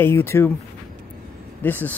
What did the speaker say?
Hey YouTube, this is